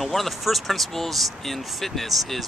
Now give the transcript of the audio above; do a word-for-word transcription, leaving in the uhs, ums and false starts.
One of the first principles in fitness is